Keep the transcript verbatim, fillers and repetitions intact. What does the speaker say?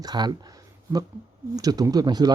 ขาเมื่อจุดสูงสุดมันคือ